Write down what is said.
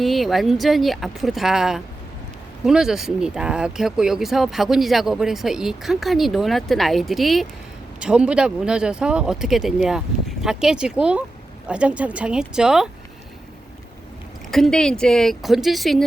완전히 앞으로 다 무너졌습니다. 그래갖고 여기서 바구니 작업을 해서 이 칸칸이 놓아놨던 아이들이 전부 다 무너져서 어떻게 됐냐, 다 깨지고 와장창창 했죠. 근데 이제 건질 수 있는